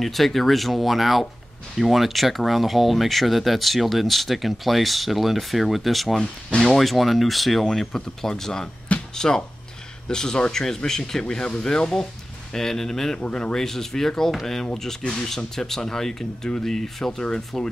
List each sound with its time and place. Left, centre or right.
0.0 s speech: centre
13.2 s speech: centre